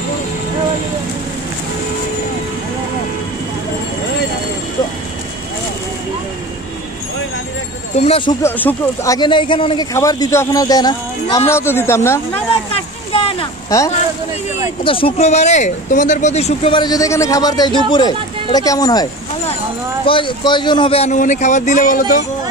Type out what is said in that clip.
তোমরা শুক্র আগে না এখানে অনেকে খাবার দিত, এখন আর দেয় না। আমরাও তো দিতাম না। হ্যাঁ, আচ্ছা, শুক্রবারে তোমাদের প্রতি শুক্রবারে যদি এখানে খাবার দেয় দুপুরে, এটা কেমন হয়? কয়জন হবে আনুমানিক খাবার দিলে বলো তো?